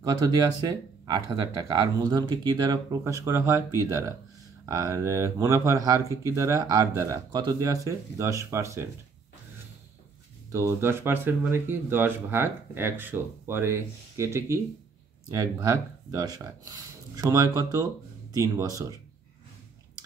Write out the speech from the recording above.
কত দিয়ে আছে? 8,000 টাকা। আর মূলধনকে কি দ্বারা প্রকাশ করা হয়? পি দ্বারা। আর মুনাফার হারকে কি দ্বারা? আর দ্বারা। কত দেওয়া আছে? 10%। তো 10% মানে কি? 10 ভাগ 100, পরে কেটে কি 1 ভাগ 10 হয়। সময় কত? 3 বছর।